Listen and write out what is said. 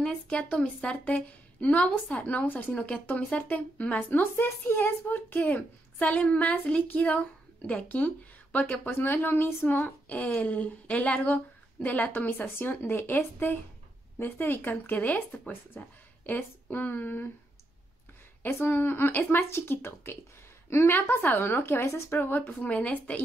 Tienes que atomizarte, no abusar, no abusar, sino que atomizarte más. No sé si es porque sale más líquido de aquí, porque pues no es lo mismo el largo de la atomización de este decant que de este, pues, o sea, es más chiquito, ok. Me ha pasado, ¿no? Que a veces pruebo el perfume en este.